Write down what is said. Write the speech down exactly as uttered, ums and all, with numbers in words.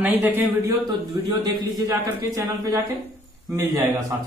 नहीं देखे वीडियो तो वीडियो देख लीजिए जाकर के, चैनल पे जाके मिल जाएगा साथियों।